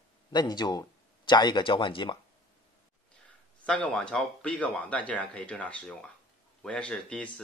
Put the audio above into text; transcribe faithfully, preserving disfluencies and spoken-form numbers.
那你就加一个交换机嘛。三个网桥不一个网段竟然可以正常使用啊！我也是第一次。